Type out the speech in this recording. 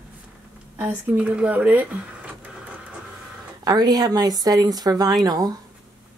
Asking me to load it. I already have my settings for vinyl.